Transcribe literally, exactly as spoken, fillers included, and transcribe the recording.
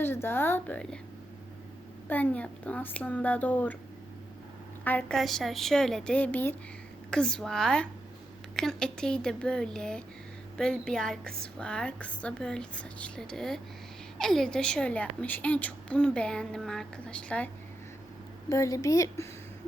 Da böyle. Ben yaptım aslında, doğru. Arkadaşlar, şöyle de bir kız var. Bakın, eteği de böyle. Böyle bir arkası var. Kız da böyle saçları. Elleri de şöyle yapmış. En çok bunu beğendim arkadaşlar. Böyle bir.